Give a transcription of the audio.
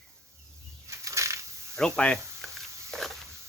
ลงไป